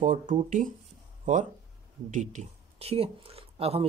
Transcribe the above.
Power 2t और dt, ठीक है। अब हम।